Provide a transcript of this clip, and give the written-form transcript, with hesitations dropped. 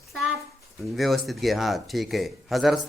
7. व्यवस्थित घे. हां, ठीक आहे. हजार.